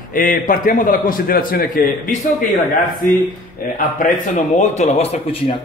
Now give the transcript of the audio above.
E partiamo dalla considerazione che, visto che i ragazzi apprezzano molto la vostra cucina,